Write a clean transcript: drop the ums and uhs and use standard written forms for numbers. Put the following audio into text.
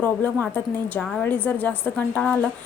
Problem वाटत नाही. ज्यावेळी जर जास्त कंटाळा आलं.